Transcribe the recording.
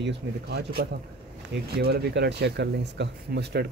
उसमें दिखा चुका था। एक ये वाला भी कलर चेक कर लें इसका, मस्टर्ड।